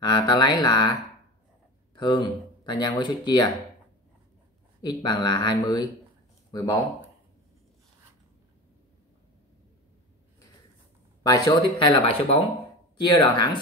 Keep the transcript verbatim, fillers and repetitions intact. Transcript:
À, ta lấy là thương, ta nhân với số chia, x bằng là hai mươi, mười bốn. Bài số tiếp theo là bài số bốn, chia đoạn thẳng.